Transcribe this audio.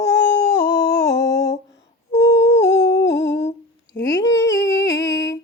О, У, І.